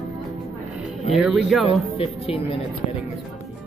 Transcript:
Here we go. 15 minutes getting this cookie.